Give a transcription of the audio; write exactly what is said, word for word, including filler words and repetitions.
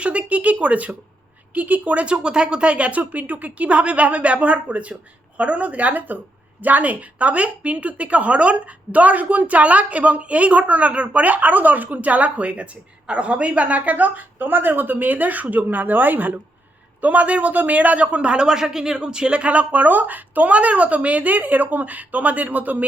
সাথে কী কী করেছো, কী কী করেছো, কোথায় কোথায় গেছো, পিন্টুকে কীভাবে ভাবে ব্যবহার করেছো, হরণও জানে তো, জানে। তবে পিন্টুর থেকে হরণ দশ গুণ চালাক এবং এই ঘটনাটার পরে আরও দশ গুণ চালাক হয়ে গেছে। আর হবেই বা না কেন, তোমাদের মতো মেয়েদের সুযোগ না দেওয়াই ভালো। তোমাদের মতো মেয়েরা যখন ভালোবাসাকে নিয়ে এরকম ছেলে খেলা করো, তোমাদের মতো মেয়েদের এরকম, তোমাদের মতো মেয়ে।